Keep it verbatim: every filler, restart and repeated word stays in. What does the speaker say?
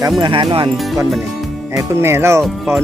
กลับเมื่อหานอนก่อนบัดนี้ให้คุณแม่เราเฝ้า